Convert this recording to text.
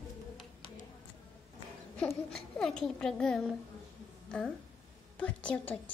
Aquele programa. Hã? Por que eu tô aqui?